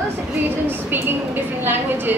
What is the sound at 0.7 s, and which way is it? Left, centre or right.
A woman's voice, right.